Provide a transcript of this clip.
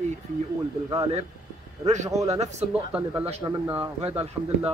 في يقول بالغالب رجعوا لنفس النقطة اللي بلشنا منها، وهذا الحمد لله.